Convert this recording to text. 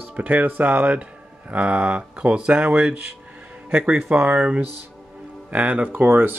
Potato salad, cold sandwich, Hickory Farms, and of course